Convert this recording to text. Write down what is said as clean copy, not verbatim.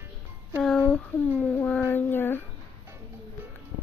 Halo semuanya.